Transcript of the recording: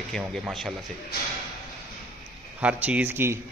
देखे होंगे माशाल्लाह से हर चीज़ की।